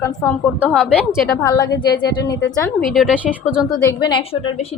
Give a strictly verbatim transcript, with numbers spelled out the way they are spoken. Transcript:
Confirm করতে হবে। যেটা ভালো লাগে, যে যেটা নিতে চান, ভিডিওটা শেষ পর্যন্ত দেখবেন। একশোটার বেশি।